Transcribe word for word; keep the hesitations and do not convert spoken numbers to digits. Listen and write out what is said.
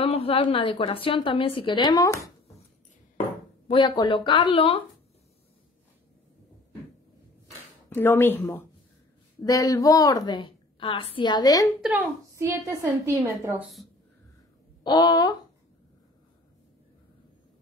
Podemos dar una decoración también si queremos. Voy a colocarlo. Lo mismo, del borde hacia adentro, siete centímetros. O